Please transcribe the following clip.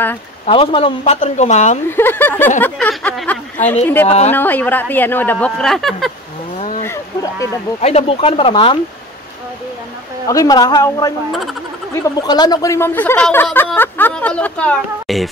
Tapos malumpat run ko, ma'am. Ay, hindi pa kuno, hay wara ti ano, dabok ra. Wara ti dabok. Ay, dabukan pa ra, ma'am? Okay, maraha ako ra, ma'am. Okay, pabukalan ako ni ma'am sa kawa, mga kaloka. A